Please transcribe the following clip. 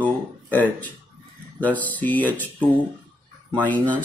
H plus CH2 minus.